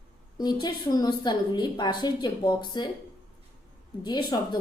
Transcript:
নিচের শূন্যস্থানগুলি পাশের যে বক্সে যে শব্দ।